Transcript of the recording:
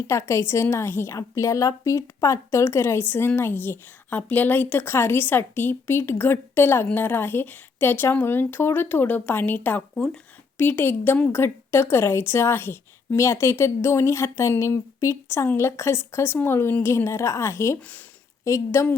टाकायचं नाही, आपल्याला पीठ पातळ करायचं नाही आहे. आपल्याला इथं खारीसाठी पीठ घट्ट लागणार आहे, त्याच्यामुळे थोडं थोडं पाणी टाकून पीठ एकदम घट्ट करायचं आहे. मी आता इथे दोन्ही हातांनी पीठ चांगलं खसखस मळून घेणार आहे एकदम.